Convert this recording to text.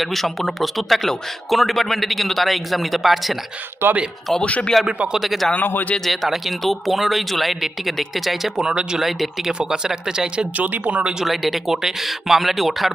PRB সম্পূর্ণ প্রস্তুত থাকলেও কোনো ডিপার্টমেন্টেরই কিন্তু তারা এক্সাম নিতে পারছে না। তবে অবশ্যই পিআরবির পক্ষ থেকে জানানো হয়েছে যে তারা কিন্তু 15ই জুলাই ডেটটিকে দেখতে চাইছে, 15ই জুলাই ডেটটিকে ফোকাসে রাখতে চাইছে। যদি 15ই জুলাই ডেটে কোর্টে মামলাটি ওঠার